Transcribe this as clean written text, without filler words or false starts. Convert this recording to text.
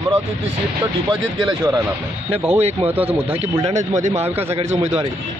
अमरावतीतली seat तर deposit गेल्याशिवाय राहणार नाही. नाही भाऊ, एक महत्त्वाचा मुद्दा की बुलढाण्यामध्ये महाविकास आघाडीचा उमेदवार आहे.